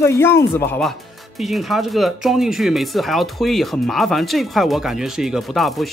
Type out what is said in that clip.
个样子吧，好吧。毕竟它这个装进去每次还要推也很麻烦，这块我感觉是一个不大不